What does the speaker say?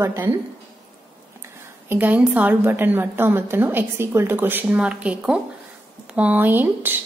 Button. Again solve button மட்டும் அமர்த்தணும். X equal to question mark கேட்கும். Point.